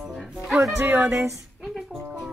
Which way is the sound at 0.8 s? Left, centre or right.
Right.